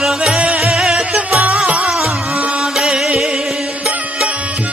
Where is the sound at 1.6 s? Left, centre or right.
Right.